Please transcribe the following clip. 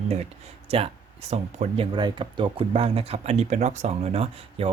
เนิดจะส่งผลอย่างไรกับตัวคุณบ้างนะครับ อันนี้เป็นรอบ2แล้วเนาะเดี๋ยว